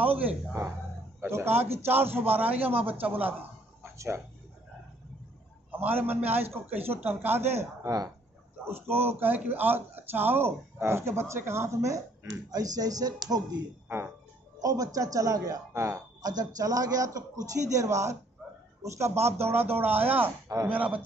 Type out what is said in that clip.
आओगे? हाँ। तो कहा कि 400 बार आएंगे, हमारा बच्चा बुला दीजिए। अच्छा। हमारे मन में आए इसको कैसो टरका दे। हाँ। तो उसको कहे कि अच्छा आओ। हाँ। उसके बच्चे के हाथ में ऐसे ऐसे ठोक दिए। हाँ। और बच्चा चला गया। हाँ। और जब चला गया तो कुछ ही देर बाद उसका बाप दौड़ा दौड़ा आया। हाँ। मेरा बच्चा।